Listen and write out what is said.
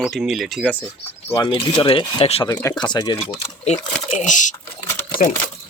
মোটামুটি মিলে, ঠিক আছে। তো আমি দুটারে একসাথে এক খাঁচায় দিয়ে দিব। এই দেখছেন?